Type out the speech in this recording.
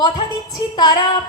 কথা দিচ্ছি তারা।